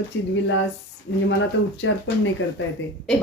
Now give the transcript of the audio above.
चिदविलास म्हणजे मला तर उच्चार पण नाही करता येते.